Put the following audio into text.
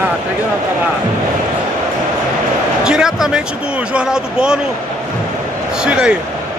Diretamente do Jornal do Bono, siga aí.